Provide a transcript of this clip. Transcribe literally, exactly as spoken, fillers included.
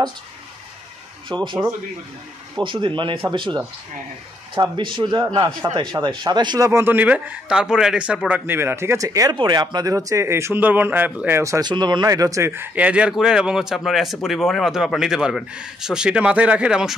সৌরভ পরশু দিন মানে ছাব্বিশ রোজা, ছাব্বিশ রোজা না সাতাইশ, সাতাইশ সাতাইশ রোজা পর্যন্ত নিবে, তারপরে অ্যাডেক্সার প্রোডাক্ট নেবে না, ঠিক আছে। এরপরে আপনাদের হচ্ছে এই সুন্দরবন, সরি সুন্দরবন না, এটা হচ্ছে এজিআর কুরিয়ার এবং হচ্ছে আপনার এসএ পরিবহনের মাধ্যমে আপনারা নিতে পারবেন। সো সেটা মাথায় রাখেন এবং।